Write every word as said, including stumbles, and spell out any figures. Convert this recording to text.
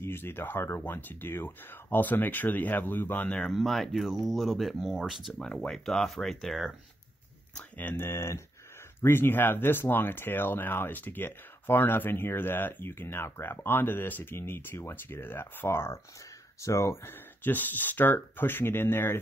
Usually the harder one to do. Also make sure that you have lube on there. I might do a little bit more since it might have wiped off right there. And then the reason you have this long a tail now is to get far enough in here that you can now grab onto this if you need to once you get it that far. So just start pushing it in there.